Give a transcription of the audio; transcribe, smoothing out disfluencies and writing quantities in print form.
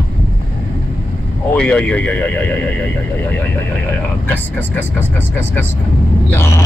Oh iya. Gas, gas, gas, gas, gas, gas, gas. Ya.